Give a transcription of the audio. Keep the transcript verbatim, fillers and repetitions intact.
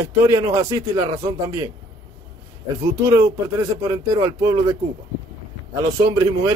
Historia nos asiste y la razón también. El futuro pertenece por entero al pueblo de Cuba, a los hombres y mujeres.